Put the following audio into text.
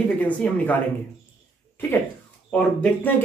Vacancy हम निकालेंगे, ठीक है। और देखते हैं।